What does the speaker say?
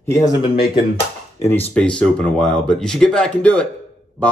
He hasn't been making any space soap in a while, but you should get back and do it.